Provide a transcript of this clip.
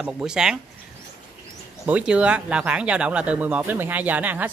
Một buổi sáng. Buổi trưa là khoảng dao động là từ 11 đến 12 giờ nó ăn hết.